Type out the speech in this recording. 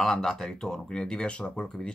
l'andata e il ritorno, quindi è diverso da quello che vi